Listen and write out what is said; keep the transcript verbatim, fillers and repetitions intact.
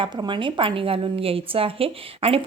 त्याप्रमाणे पाणी घालून घ्यायचं आहे आणि.